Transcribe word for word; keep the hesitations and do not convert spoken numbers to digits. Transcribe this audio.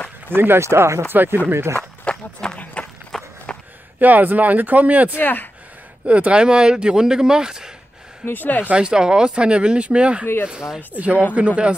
Wir sind gleich da, noch zwei Kilometer. Ja, sind wir angekommen jetzt. Ja. Äh, dreimal die Runde gemacht. Nicht schlecht. Reicht auch aus. Tanja will nicht mehr. Nee, jetzt reicht's. Ich habe auch genug erst.